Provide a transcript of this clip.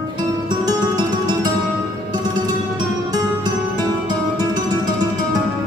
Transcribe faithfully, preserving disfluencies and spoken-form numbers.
(no speech)